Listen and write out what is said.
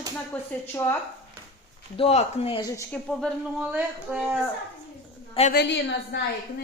На косячок до книжечки повернули. Евеліна знає книжку.